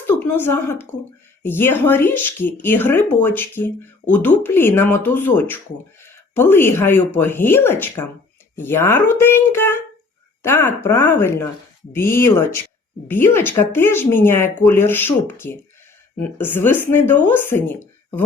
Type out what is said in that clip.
Наступну загадку. Є горішки і грибочки у дуплі на мотузочку. Плигаю по гілочкам, я руденька. Так, правильно, білочка. Білочка теж міняє колір шубки. З весни до осені.